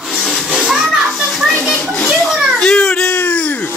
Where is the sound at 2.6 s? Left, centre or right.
Centre.